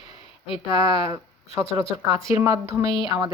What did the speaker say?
এটা সচরাচর কাঁচির মাধ্যমেই আমাদের।